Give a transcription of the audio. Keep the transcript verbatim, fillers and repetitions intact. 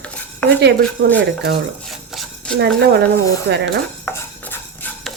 ഒരു ടേബിൾ സ്പൂണേ എടുക്കാവുള്ളൂ. നല്ലപോലെ ഒന്ന് മൂത്ത് വരണം.